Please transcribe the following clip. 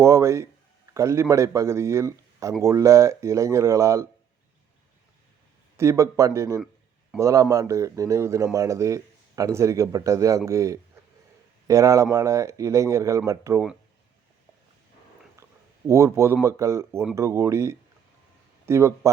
கோவை கள்ளிமடை பகுதியில் அங்குள்ள இளைஞர்களால் தீபக் பாண்டியனின் முதலாம் ஆண்டு நினைவு தினமானது அனுசரிக்கப்பட்டது. அங்கு ஏராளமான இளைஞர்கள் மற்றும் ஊர் பொதுமக்கள் ஒன்று கூடி தீபக்.